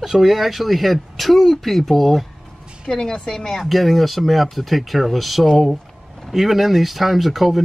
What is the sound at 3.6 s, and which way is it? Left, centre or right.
Speech, centre.